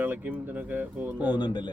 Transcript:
മേളയ്ക്കും ഇതിനൊക്കെ പോകുന്നുണ്ടല്ലേ?